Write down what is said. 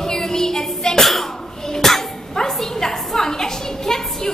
Hear me and sing along. Because by singing that song, it actually gets you.